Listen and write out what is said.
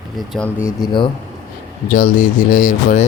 যে জল দিয়ে দিল, জল দিয়ে দিলে এরপরে।